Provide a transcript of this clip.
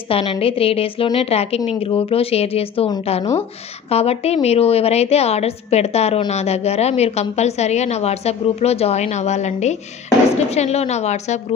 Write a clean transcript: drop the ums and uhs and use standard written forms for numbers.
చేస్తానండి. 3 డేస్లోనే ట్రాకింగ్ నేను గ్రూప్లో షేర్ చేస్తూ ఉంటాను. కాబట్టి మీరు ఎవరైతే ఆర్డర్స్ పెడతారో నా దగ్గర, మీరు కంపల్సరీగా నా వాట్సాప్ గ్రూప్లో జాయిన్ అవ్వాలండి. డిస్క్రిప్షన్లో నా వాట్సాప్ గ్రూప్.